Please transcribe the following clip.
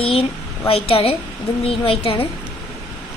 Green white ആണ്, ഇതും green white ആണ്.